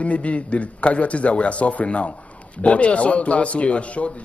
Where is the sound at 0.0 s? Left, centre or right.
Left.